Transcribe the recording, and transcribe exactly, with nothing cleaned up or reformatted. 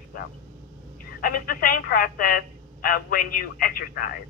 So, um, it's the same process uh, when you exercise.